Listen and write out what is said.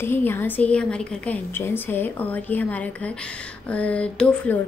हैं। यहाँ से ये हमारे घर का एंट्रेंस है और ये हमारा घर 2 फ्लोर।